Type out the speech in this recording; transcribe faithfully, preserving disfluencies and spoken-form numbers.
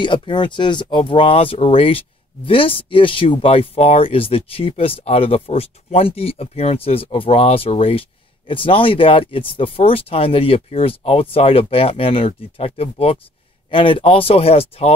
Appearances of Ra's or Ra's. This issue by far is the cheapest out of the first twenty appearances of Ra's or Ra's. It's not only that, it's the first time that he appears outside of Batman or detective books, and it also has